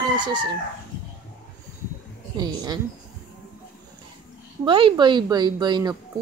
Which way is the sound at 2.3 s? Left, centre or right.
Centre.